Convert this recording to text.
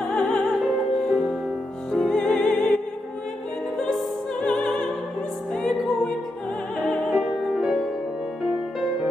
Live within the sense they quicken.